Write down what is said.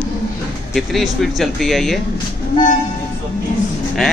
कितनी स्पीड चलती है ये? 130। हैं?